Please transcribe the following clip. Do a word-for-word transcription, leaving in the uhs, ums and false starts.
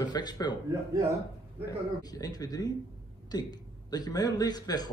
Perfect spel. Ja, ja, dat kan ook. één, twee, drie, tik. Dat je hem heel licht weggooit.